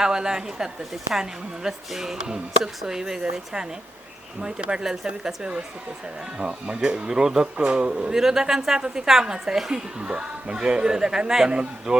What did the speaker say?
गावाला हे करतात ते छान आहे म्हणून रस्ते, सुखसोयी वगैरे छान आहे. मोहिते पाटलांचा विकास व्यवस्थित आहे सगळा. हां, म्हणजे विरोधक विरोधकांचं आता ते कामच आहे. बरं, म्हणजे विरोधकांना नाही. त्यांना.